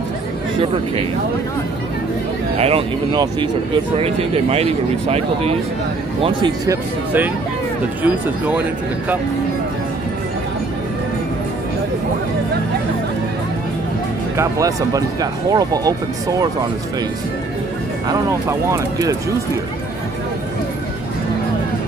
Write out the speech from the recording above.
Sugar cane. I don't even know if these are good for anything. They might even recycle these. Once he tips the thing, the juice is going into the cup. God bless him, but he's got horrible open sores on his face. I don't know if I want to get a juice here.